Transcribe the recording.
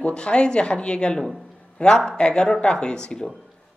কোথায় যে হারিয়ে গেল। রাত 11টা হয়েছিল।